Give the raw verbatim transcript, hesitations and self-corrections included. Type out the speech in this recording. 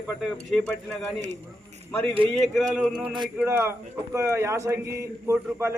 పట్ట చేపట్టినా కానీ మరి వెయ్యి ఎకరాలు ఉన్న కూడా ఒక్క యాసంగి కోటి రూపాయల.